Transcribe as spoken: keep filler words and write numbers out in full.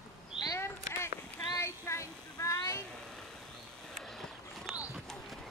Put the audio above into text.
M X K change the rein.